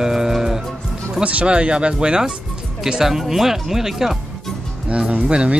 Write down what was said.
¿Cómo se llama las hierbas buenas? Que está muy, muy rica. Bueno,